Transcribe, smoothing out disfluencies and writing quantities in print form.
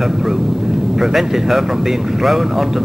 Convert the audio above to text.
Her crew prevented her from being thrown onto